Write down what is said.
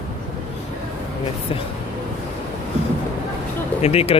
Леся. Іди.